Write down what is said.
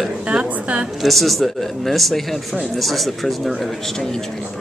That's the... This is the, and this they had framed. This is the prisoner of exchange paper.